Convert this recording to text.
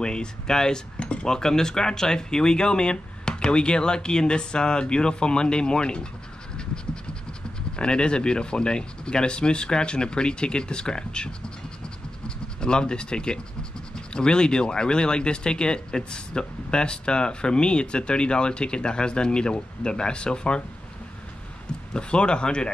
Anyways, guys, welcome to Scratch Life. Here we go, man. Can we get lucky in this beautiful Monday morning? And it is a beautiful day. Got a smooth scratch and a pretty ticket to scratch. I love this ticket. I really do. I really like this ticket. It's the best, for me, it's a $30 ticket that has done me the best so far. The Florida 100